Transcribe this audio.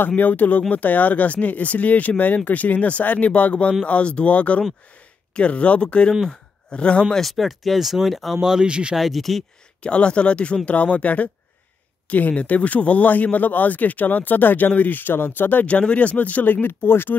اکھ مٮ۪وٕ تہِ لوٚگمُت تیار گژھنہِ۔ اس لیے چھِ میانٮ۪ن کٔشیٖرِ ہٕنٛدٮ۪ن سارنٕے باغبانن آز دُعا کرُن کہِ رب کٔرِن رحم اَسہِ پٮ۪ٹھ، تِکیازِ سٲنۍ اعمالٕے چھِ شاید یِتھی کہِ اللہ تعالیٰ تہِ چھُنہٕ ترٛاوان پٮ۪ٹھٕ کِہیٖنۍ نہٕ۔ تُہۍ وٕچھِو واللہ، مطلب آز کیٛاہ چھُ چلان، 14 جنؤری چھُ چلان، 14 جنؤریَس منٛز تہِ چھِ لٔگۍمٕتۍ پوشہِ ٹوٗلۍ۔